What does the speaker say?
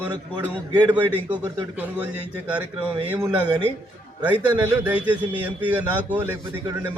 కొనకపోవడము, gate బయట ఇంకొకరితో కొనుగోలు చేయించే కార్యక్రమం ఏమున్నా కానీ రైతన్నలు దయచేసి మీ ఎంపీగా నాకు లేకపోతే ఇక్కడ ఉండే.